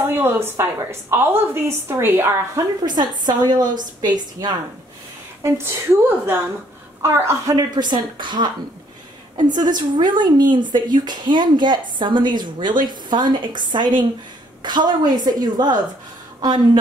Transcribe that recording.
Cellulose fibers. All of these three are 100% cellulose-based yarn, and two of them are 100% cotton. And so this really means that you can get some of these really fun, exciting colorways that you love on